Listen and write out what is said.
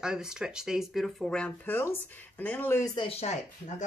Overstretch these beautiful round pearls and they're going to lose their shape and they'll go